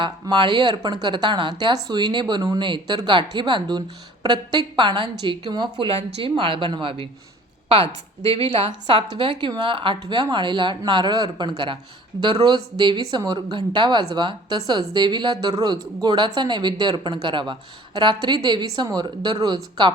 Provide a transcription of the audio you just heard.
माळी अर्पण करताना त्या सुईने बनवू नये, तर गाठी बांधून प्रत्येक पानांची किंवा फुलांची माळ बनवावी. 5. देवीला सातव्या किंवा आठव्या माळेला नारळ अर्पण करा. दररोज देवीसमोर घंटा वाजवा. तसंच देवीला दररोज गोडाचा नैवेद्य अर्पण करावा. रात्री देवीसमोर दररोज.